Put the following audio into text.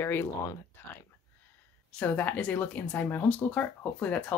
Very long time. So that is a look inside my homeschool cart. Hopefully that's helpful.